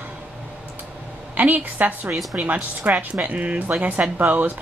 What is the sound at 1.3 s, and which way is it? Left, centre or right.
Speech, right.